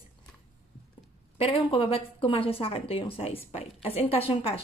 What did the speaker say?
Pero ewan ko ba, ba't kumasya sa akin to yung size 5? As in, kasyang-kasya.